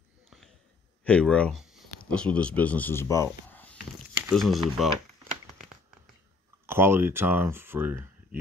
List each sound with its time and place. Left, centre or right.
1.0 s speech: centre
4.2 s crumpling: centre
6.6 s speech: centre